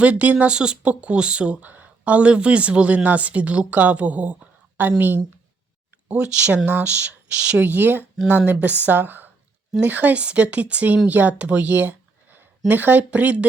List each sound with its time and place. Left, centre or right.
0.0 s speech: centre
6.1 s speech: centre
7.6 s speech: right